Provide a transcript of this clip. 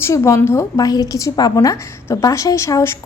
কিছুই বন্ধ, বাহিরে কিছু পাবো না। তো বাসায় সাহস।